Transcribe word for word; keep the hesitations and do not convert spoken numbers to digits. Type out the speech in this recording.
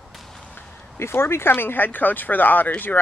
Before becoming head coach for the Otters, you were